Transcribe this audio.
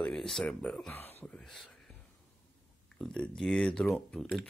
Questa che bella, pure questa. Dietro, e